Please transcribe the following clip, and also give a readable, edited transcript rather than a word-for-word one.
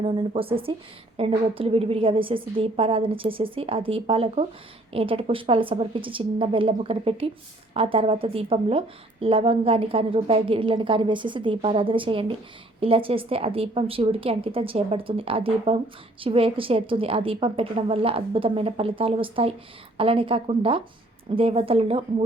నూనెను పోసేసి రెండు ఒత్తులు విడివిడిగా వేసేసి దీపారాధన చేసేసి ఆ దీపాలకు ఏంటంటే పుష్పాలు సమర్పించి చిన్న బెల్లం ముక్కను పెట్టి ఆ తర్వాత దీపంలో లవంగాన్ని కానీ రూపాయి గిళ్ళని కానీ వేసేసి దీపారాధన చేయండి. ఇలా చేస్తే ఆ దీపం శివుడికి అంకితం చేయబడుతుంది. ఆ దీపం శివయ్యకు చేరుతుంది. ఆ దీపం పెట్టడం వల్ల అద్భుతమైన ఫలితాలు వస్తాయి. అలానే కాకుండా దేవతలలో.